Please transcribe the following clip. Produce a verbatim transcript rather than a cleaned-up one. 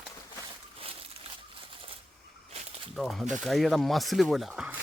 കേട്ടോ, എന്റെ കൈയുടെ മസിൽ പോലെ.